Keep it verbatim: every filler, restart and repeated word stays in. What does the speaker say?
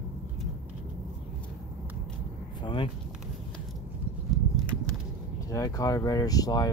Filming? Did I caught a better slide?